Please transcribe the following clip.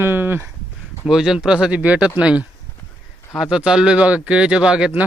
भोजन प्रसादी भेटत नाही. आता चाललोय बघा केळीच्या बागेत ना.